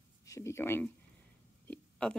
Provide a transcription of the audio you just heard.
Should be going the other.